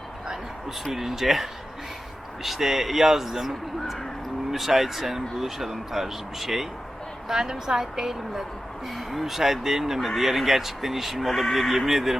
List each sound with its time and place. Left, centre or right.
0.9 s speech: centre
4.5 s speech: centre